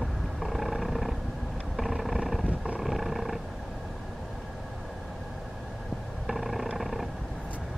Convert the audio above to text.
(no speech)